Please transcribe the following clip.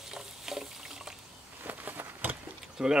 So we're going